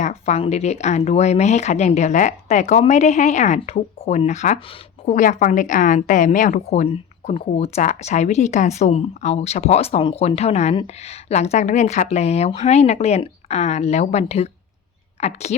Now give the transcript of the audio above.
อยากฟังเด็กๆอ่านด้วยไม่ให้คัดอย่างเดียวและ แต่ก็ไม่ได้ให้อ่านทุกคนนะคะครูอยากฟังเด็กอ่านแต่ไม่เอาทุกคน คุณครูจะใช้วิธีการสุ่มเอาเฉพาะ 2 คนเท่านั้น หลังจากนักเรียนคัดแล้วให้นักเรียนอ่านแล้วบันทึก อัดคลิป